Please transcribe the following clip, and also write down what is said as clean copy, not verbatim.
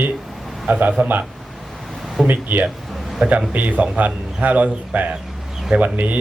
อาสาสมัคร ผู้มีเกียรติประจำปี 2568 ในวันนี้